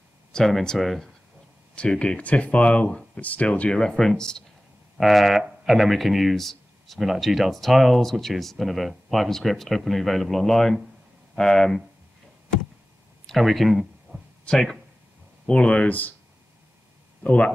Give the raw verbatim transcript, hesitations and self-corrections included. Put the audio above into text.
turn them into a two gig TIFF file that's still georeferenced, uh, and then we can use something like gdelta tiles, which is another Python script openly available online. Um, and we can take all of those, all that.